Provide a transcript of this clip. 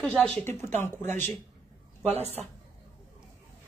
Que j'ai acheté pour t'encourager. Voilà ça.